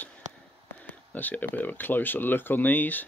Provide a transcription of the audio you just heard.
Let's get a bit of a closer look on these.